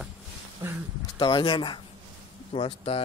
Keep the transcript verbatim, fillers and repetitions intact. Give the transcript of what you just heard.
Hasta mañana. Hasta.